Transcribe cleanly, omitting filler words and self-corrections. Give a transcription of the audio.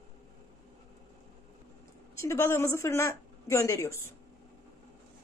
Şimdi balığımızı fırına gönderiyoruz.